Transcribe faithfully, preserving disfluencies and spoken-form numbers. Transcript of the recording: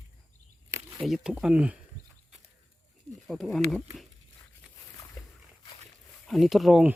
จะยึดทุกอัน เอาทุกอันครับ อันนี้ทดลอง